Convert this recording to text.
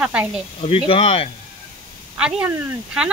पहले। अभी कहाँ आए हैं? अभी हम थाना।